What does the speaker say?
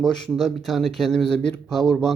Başında bir tane kendimize bir power bank.